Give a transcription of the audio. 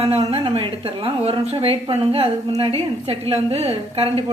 ஆனவுடனே நம்ம எடுத்துடலாம். ஒரு நிமிஷம் வெயிட் பண்ணுங்க. அதுக்கு முன்னாடி அந்த சட்டியில் வந்து கரண்டி போட்டு.